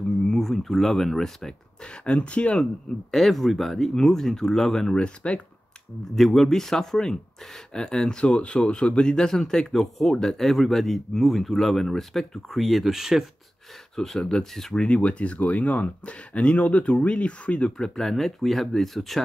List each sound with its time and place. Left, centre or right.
0.2 s speech: centre
2.0 s speech: left
3.1 s speech: centre
4.9 s speech: left
6.1 s speech: centre
13.9 s speech: centre
14.8 s speech: left
17.7 s speech: centre